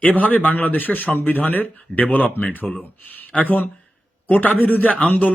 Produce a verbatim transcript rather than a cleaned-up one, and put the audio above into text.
এভাবে বাংলাদেশের সংবিধানের ডেভেলপমেন্ট হলো। এখন কোটা বিরোধী আন্দোলন।